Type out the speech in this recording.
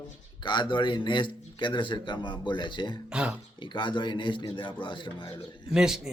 કાદવાળી નેસ કેન્દ્ર સરકારમાં બોલે છે. હા. એ કાદવાળી નેસની અંદર આપણો આશ્રમ આવેલો છે. નેસની.